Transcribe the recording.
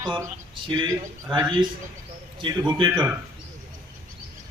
Shri Rajesh Chitgupekar.